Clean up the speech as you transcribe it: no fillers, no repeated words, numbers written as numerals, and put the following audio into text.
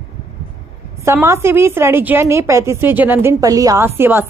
समाज सेवी श्रेणी जैन ने 35वें जन्मदिन पर लिया सेवा।